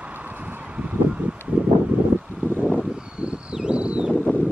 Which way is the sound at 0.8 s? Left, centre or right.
Right.